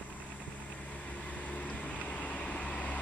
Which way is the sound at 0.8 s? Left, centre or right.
Left.